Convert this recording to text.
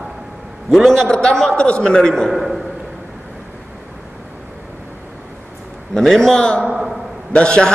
Golongan pertama terus menerima. Menerima dan syahadat.